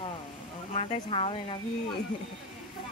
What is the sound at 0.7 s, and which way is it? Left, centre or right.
Speech, left.